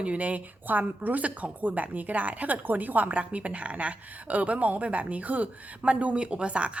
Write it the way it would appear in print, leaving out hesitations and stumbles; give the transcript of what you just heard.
อยู่ในความรู้สึกของคุณแบบนี้ก็ได้ ถ้าเกิดคนที่ความรักมีปัญหานะ เออไปมองว่าเป็นแบบนี้คือ มันดูมีอุปสรรค